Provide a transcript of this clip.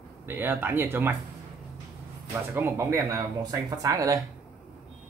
để tản nhiệt cho mạch. Và sẽ có một bóng đèn màu xanh phát sáng ở đây.